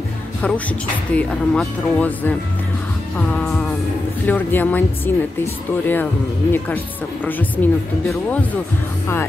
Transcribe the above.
Хороший чистый аромат розы. Флёр Диамантин — это история, мне кажется, про жасмину туберозу. А